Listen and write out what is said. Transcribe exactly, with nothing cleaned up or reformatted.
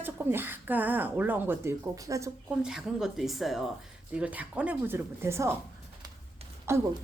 조금 약간 올라온 것도 있고 키가 조금 작은 것도 있어요. 근데 이걸 다 꺼내보지를 못해서, 아이고.